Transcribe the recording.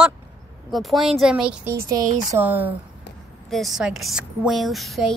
The planes I make these days are this like square shape.